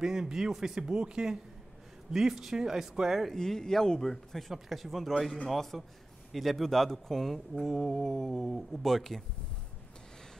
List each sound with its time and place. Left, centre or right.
0.0 s speech: centre
3.3 s speech: centre